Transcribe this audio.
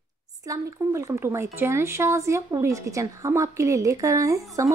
अस्सलाम वालेकुम, welcome to my channel Shazia foodies kitchen. हम आपके लिए लेकर आए हैं समर।